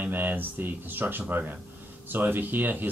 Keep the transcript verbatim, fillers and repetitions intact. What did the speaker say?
As the construction program. So over here, here's